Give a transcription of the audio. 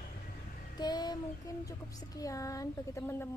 Oke, mungkin cukup sekian bagi teman-teman.